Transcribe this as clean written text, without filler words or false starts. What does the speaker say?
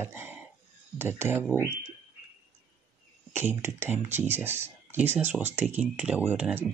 The devil came to tempt Jesus. Jesus was taken to the wilderness.